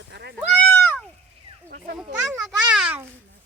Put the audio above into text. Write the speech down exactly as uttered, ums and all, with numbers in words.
Wow!